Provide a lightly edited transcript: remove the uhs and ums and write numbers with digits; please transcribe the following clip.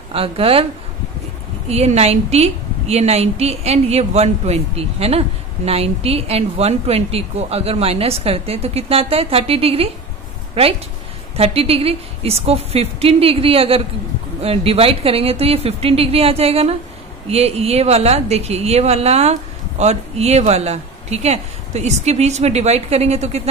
अगर ये 90, ये 90 एंड ये 120 है ना, 90 एंड 120 को अगर माइनस करते हैं तो कितना आता है? 30 degree, right, 30 degree. इसको 15 डिग्री अगर डिवाइड करेंगे तो ये 15 डिग्री आ जाएगा ना। ये वाला देखिए, ये वाला और ये वाला, ठीक है, तो इसके बीच में डिवाइड करेंगे तो कितना